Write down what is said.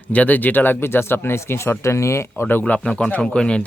যাদের যেটা লাগবে জাস্ট আপনার স্ক্রিনশটটা নিয়ে অর্ডারগুলো আপনার কনফার্ম করে নিয়ে।